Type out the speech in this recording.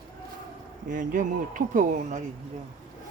예, 이제 뭐 투표 날이 이제.